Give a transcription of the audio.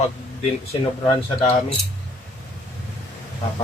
Pag sinobrahan sa dami.